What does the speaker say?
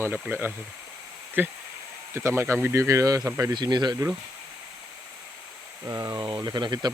Dah pelik lah. Okey. Kita tamatkan video kita sampai di sini saja dulu. Oleh kerana kita